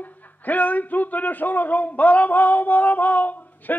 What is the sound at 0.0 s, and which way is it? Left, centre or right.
Speech, left.